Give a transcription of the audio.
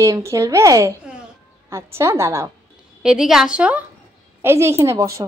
Game খেলবে? আচ্ছা দাঁড়াও, এদিকে আসো, এই যে এখানে বসো।